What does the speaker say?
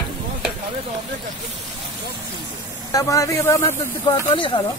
Bana bir ben dikatali خلاص.